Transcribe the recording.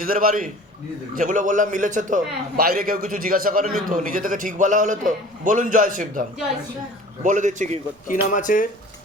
নিজেদের বাড়ি যেগুলো বললাম মিলেছে তো? বাইরে কেউ কিছু জিজ্ঞাসা করেনি তো? নিজে থেকে ঠিক বলা হলো তো? বলুন জয় শিবধাম। বলে দিচ্ছি কি নাম আছে?